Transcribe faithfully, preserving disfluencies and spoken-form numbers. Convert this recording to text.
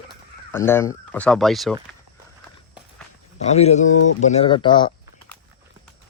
And then ಹೊಸ boys. ನಾವಿರೋದು ಬನ್ನೇರುಘಟ್ಟ.